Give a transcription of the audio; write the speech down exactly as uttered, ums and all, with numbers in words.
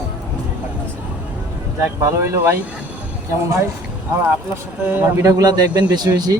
লাগতেছে। যাক, ভালো হইলো ভাই। কেমন ভাই? আর আপনার সাথে আমার ভিডিওগুলো দেখবেন বেশি বেশি।